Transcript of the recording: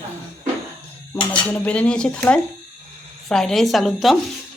মনার জন্য বেড়ে নিয়েছি থালায় ফ্রাইড রাইস, আলুর দম।